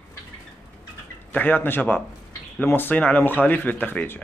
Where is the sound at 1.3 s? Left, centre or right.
Left.